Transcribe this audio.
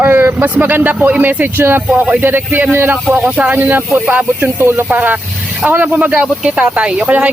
Or mas maganda po, i-message nyo na po ako, i-direct PM nyo na lang po ako, sa akin nyo na lang po paabot yung tulong para ako lang po mag-abot kay tatay. O kaya kay